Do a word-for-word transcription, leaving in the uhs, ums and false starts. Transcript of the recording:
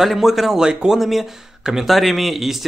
Мой канал лайконами, комментариями и, естественно,